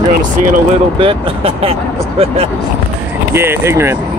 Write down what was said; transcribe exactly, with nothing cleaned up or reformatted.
You're gonna see in a little bit. Yeah, ignorant.